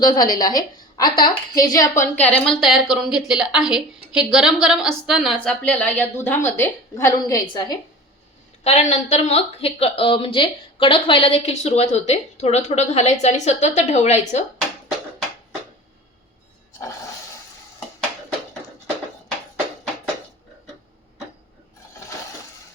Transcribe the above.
झालेलं आहे. आता हे जे आपण कॅरेमल तयार करून घेतलेलं आहे हे गरम गरम असतानाच आपल्याला या दुधामध्ये घालून घ्यायचं आहे, कारण नंतर मग हे म्हणजे कडक व्हायला देखील सुरुवात होते. थोडं थोडं घालायचं आणि सतत ढवळायचं.